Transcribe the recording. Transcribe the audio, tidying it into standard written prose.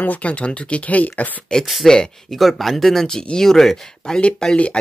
한국형 전투기 KF-X에 이걸 만드는지 이유를 빨리빨리.